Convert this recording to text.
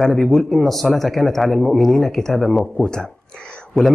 وتعالى بيقول إن الصلاة كانت على المؤمنين كتابا موقوتا. ولما